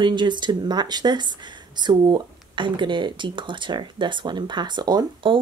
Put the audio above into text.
Oranges to match this, so I'm going to declutter this one and pass it on.